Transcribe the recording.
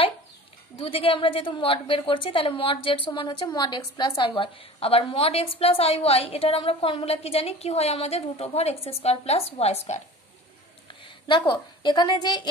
দুদিকে আমরা যেহেতু মড বের করছি, তাহলে মড জেড সমান হচ্ছে mod x plus I Y. আবার mod x plus I Y, এটার আমরা ফর্মুলা কি জানি? কি হয় আমাদের? Root over x square plus y square. দেখো, এখানে যে